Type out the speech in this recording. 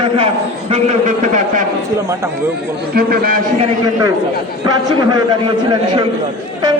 দেখলেও দেখতে পারতাম, কিন্তু না, সেখানে কিন্তু প্রাচীর হয়ে দাঁড়িয়েছিলেন সেই।